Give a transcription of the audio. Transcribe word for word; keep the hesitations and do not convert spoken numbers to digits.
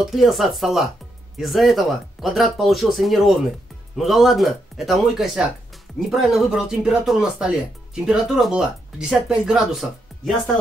Отклеился от стола. Из-за этого квадрат получился неровный. Ну да ладно, это мой косяк. Неправильно выбрал температуру на столе. Температура была пятьдесят пять градусов. Я ставил